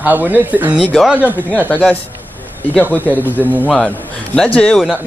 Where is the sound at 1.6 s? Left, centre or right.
Left.